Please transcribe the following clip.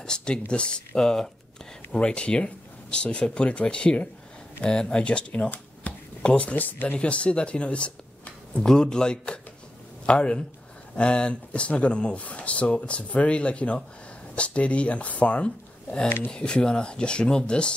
Stick this right here. So if I put it right here and I just, you know, close this, then you can see that, you know, it's glued like iron and it's not gonna move. So it's very, like, you know, steady and firm. And if you wanna just remove this.